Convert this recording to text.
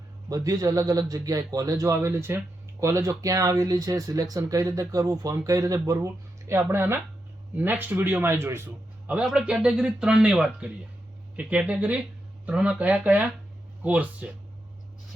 બધી જ અલગ અલગ જગ્યાએ કોલેજો આવેલી છે. કોલેજો ક્યાં આવેલી છે, સિલેક્શન કઈ રીતે કરવું, ફોર્મ કઈ રીતે ભરવું, એ આપણે આના નેક્સ્ટ વિડીયોમાં જોઈશું. હવે આપણે કેટેગરી 3ની વાત કરીએ કે કેટેગરી 3માં કયા કયા કોર્સ છે.